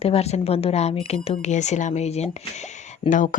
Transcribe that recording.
পারছেন বন্ধুরা, আমি কিন্তু গিয়েছিলাম এই যে নৌকা।